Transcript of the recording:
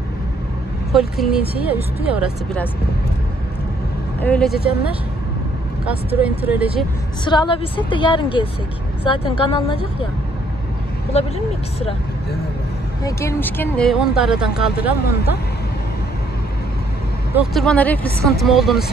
Polikliniğin şeyi ya, üstü ya orası biraz. Öylece canlar. Gastroenteroloji. Sıra alabilsek de yarın gelsek. Zaten kan alınacak ya. Bulabilir miyim ki sıra? Gelmişken onu da aradan kaldıralım onu da. Doktor bana reflü sıkıntım olduğunu